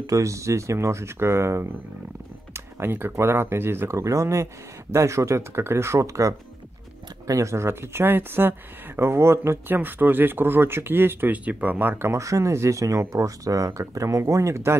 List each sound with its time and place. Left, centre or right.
0.0 s speech: right
2.5 s speech: right
4.0 s speech: right
9.8 s speech: right
11.3 s speech: right
12.1 s speech: right